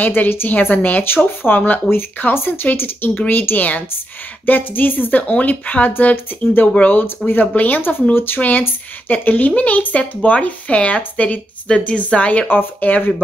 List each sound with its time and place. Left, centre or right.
0.0 s speech: left
5.2 s speech: left
8.4 s a woman's voice: left
12.4 s speech: left